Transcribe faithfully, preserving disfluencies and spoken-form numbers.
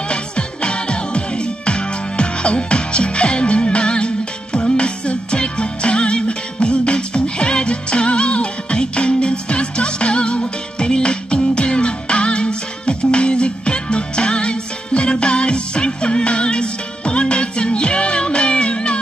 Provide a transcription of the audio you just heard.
Dance the night away. Oh, put your hand in mine. Promise I'll take my time. We'll dance from head to toe. I can dance fast or slow. Baby, look into my eyes. Let the music hypnotize. Let our bodies synchronize. One dance and you and me.